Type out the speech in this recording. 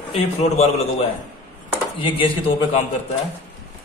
ये float valve लगा हुआ है, ये गेज के तौर पे काम करता है।